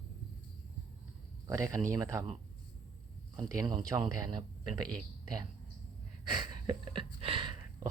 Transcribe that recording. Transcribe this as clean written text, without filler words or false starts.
ก็ได้คันนี้มาทำ คอนเทนต์ของช่องแทนครับ เป็นพระเอกแทน